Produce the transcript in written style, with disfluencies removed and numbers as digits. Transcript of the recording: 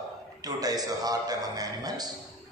Two types of heart among animals.